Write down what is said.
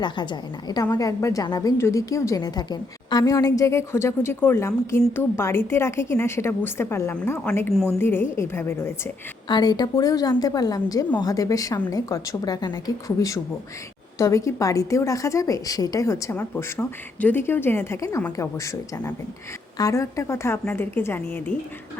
রাখা যায় না, এটা আমাকে একবার জানাবেন যদি কেউ জেনে থাকেন। আমি অনেক জায়গায় খোঁজাখুঁজি করলাম, কিন্তু বাড়িতে রাখে কিনা সেটা বুঝতে পারলাম না। অনেক মন্দিরেই এইভাবে রয়েছে। আর এটা পড়েও জানতে পারলাম যে মহাদেবের সামনে কচ্ছপ রাখা নাকি খুবই শুভ। তবে কি বাড়িতেও রাখা যাবে, সেটাই হচ্ছে আমার প্রশ্ন। যদি কেউ জেনে থাকেন আমাকে অবশ্যই জানাবেন। আরও একটা কথা আপনাদেরকে জানিয়ে দিই।